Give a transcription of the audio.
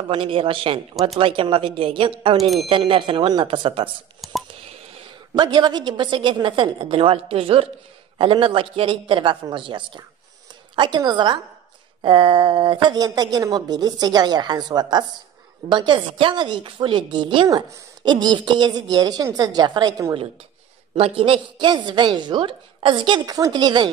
Abonnim di la chaîne, wa tlaykem la vidéo-agi, ad wen-nini tanemmirt-nwen aṭas aṭas. Donc di la vidéo n wass-agi aytmaten, ad d-nuɣal toujours alamma d l'actualité n terbaɛt n la JSK. Akken neẓra, tadyant-agi n Mobilis, d tagi i ɣ-yerḥan s waṭas. Donc azekka ad yekfu le délai i d-yefka Yazid Yarichène netta d Ǧaɛfer Ayt Mulud. Donc yenna-k 15, 20 jours, azekka ad kfunt les 20.